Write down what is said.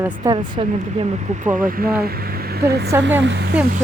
Teraz ще не будемо купувати, ну але перед самим тим, що.